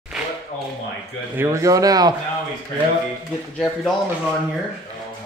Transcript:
What? Oh my goodness. Here we go now. Now he's cranky. Yep. Get the Jeffrey Dahmers on here. Oh.